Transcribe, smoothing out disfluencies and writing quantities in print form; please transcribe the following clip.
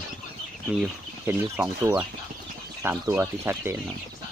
มีอยู่เห็นอยู่สองตัว สามตัวที่ชัดเจนหน่อย